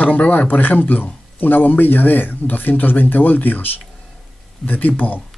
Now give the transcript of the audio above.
A comprobar, por ejemplo, una bombilla de 220 voltios de tipo